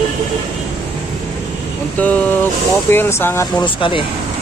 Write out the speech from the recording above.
Untuk mobil sangat mulus sekali.